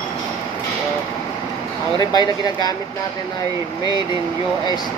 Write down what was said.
So, ang ribeye na ginagamit natin ay made in USA.